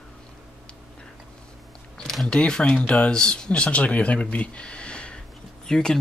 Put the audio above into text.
And daframe does essentially what you think would be, you can